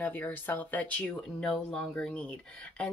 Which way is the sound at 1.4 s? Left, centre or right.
Centre.